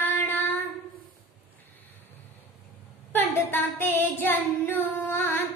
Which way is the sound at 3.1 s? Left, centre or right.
Left.